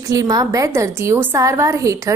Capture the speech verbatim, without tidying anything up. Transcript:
ચીખલીમાં બે દર્દીઓ સારવાર હેઠળ.